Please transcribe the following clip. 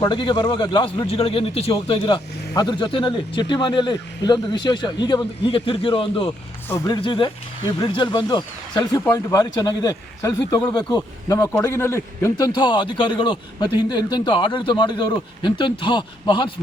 ಕೊಡಗಿಗೆ ಬರುವಾಗ ಗ್ಲಾಸ್ ಬ್ರಿಡ್ಜ್ಗಳಿಗೆ ಇತ್ತೀಚೆಗೆ ಹೋಗ್ತಾ ಇದ್ದೀರಾ. ಅದ್ರ ಜೊತೆಯಲ್ಲಿ ಚಿಟ್ಟಿಮನೆಯಲ್ಲಿ ಇಲ್ಲೊಂದು ವಿಶೇಷ ಹೀಗೆ ಬಂದು ಹೀಗೆ ತಿರುಗಿರೋ ಒಂದು ಬ್ರಿಡ್ಜ್ ಇದೆ. ಈ ಬ್ರಿಡ್ಜಲ್ಲಿ ಬಂದು ಸೆಲ್ಫಿ ಪಾಯಿಂಟ್ ಭಾರಿ ಚೆನ್ನಾಗಿದೆ, ಸೆಲ್ಫಿ ತೊಗೊಳ್ಬೇಕು. ನಮ್ಮ ಕೊಡಗಿನಲ್ಲಿ ಎಂತೆಂಥ ಅಧಿಕಾರಿಗಳು ಮತ್ತು ಹಿಂದೆ ಎಂತೆಂಥ ಆಡಳಿತ ಮಾಡಿದವರು, ಎಂತೆಂಥ ಮಹಾನ್.